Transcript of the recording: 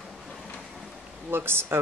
Looks